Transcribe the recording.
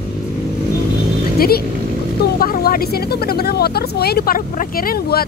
Jadi tumpah ruah di sini tuh bener-bener motor semuanya diparkirin buat